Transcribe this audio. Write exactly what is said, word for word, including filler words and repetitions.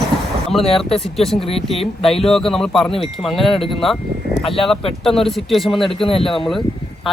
നമ്മൾ നേരത്തെ situation create ചെയ്യും, ഡയലോഗൊക്കെ നമ്മൾ പറഞ്ഞു വെക്കും, അങ്ങനെയാണ് എടുക്കുന്ന. അല്ലാതെ പെട്ടെന്നൊരു സിറ്റുവേഷൻ വന്ന് എടുക്കുന്നതല്ല നമ്മൾ.